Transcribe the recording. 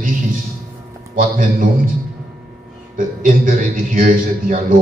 Religies, wat men noemt de interreligieuze dialoog.